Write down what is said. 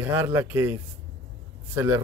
Dejarla que se le